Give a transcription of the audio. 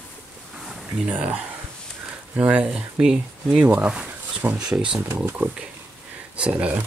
You know, meanwhile, I just want to show you something real quick. Said,